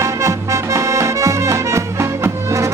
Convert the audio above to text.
(no speech)